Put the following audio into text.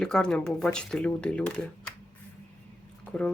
Лікарня, бо бачите, люди, люди.